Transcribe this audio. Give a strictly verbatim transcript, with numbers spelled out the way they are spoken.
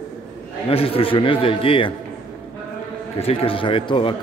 Unas instrucciones del guía, que es el que se sabe todo acá.